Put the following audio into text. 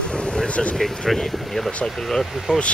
Where it says gate 3 on the other side of the road, of course.